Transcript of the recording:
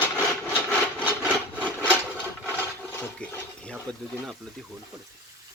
Okay, ह्या पद्धतीनं आपलं ते होल पडते.